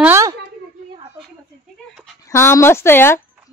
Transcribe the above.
हाँ हाँ मस्त है यार।